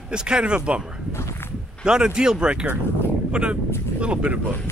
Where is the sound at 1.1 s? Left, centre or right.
Left.